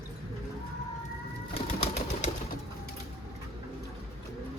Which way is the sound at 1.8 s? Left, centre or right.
Left.